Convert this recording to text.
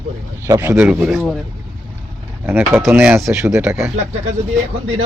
সব সুদের উপরে। মানে কত নিয়ে আছে সুদে টাকা? লাখ টাকা যদি এখন দিন।